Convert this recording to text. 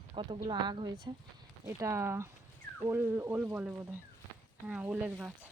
কতগুলো আখ হয়েছে। এটা ওল, ওল বলে বোধহয়, হ্যাঁ ওলের গাছ।